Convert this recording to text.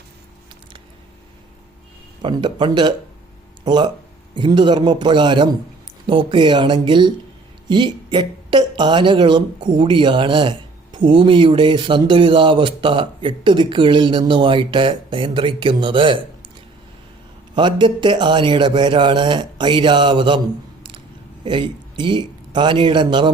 പണ്ട് പണ്ട് ഉള്ള ഹിന്ദുധർമ്മപ്രകാരം നോക്കുകയാണെങ്കിൽ ഈ 8 ആനകളും കൂടിയാണ് ഭൂമിയുടെ സന്തുലിതാവസ്ഥ 8 ദിക്കുകളിൽ നിന്നുമായിട്ട് നിയന്ത്രിക്കുന്നത്. ആദ്യത്തെ ആനയുടെ പേരാണ് ഐരാവതം. ഈ ആനയുടെ നിറം.